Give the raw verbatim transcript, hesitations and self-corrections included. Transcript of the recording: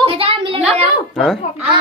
हाँ?